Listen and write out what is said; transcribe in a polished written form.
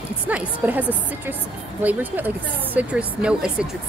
It's nice, but it has a citrus flavor to it, like a citrus note, a citrus